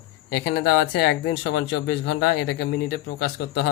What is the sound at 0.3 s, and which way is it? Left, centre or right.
Speech, left.